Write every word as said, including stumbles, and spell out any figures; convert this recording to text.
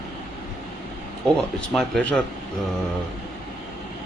Oh, it's my pleasure. Uh,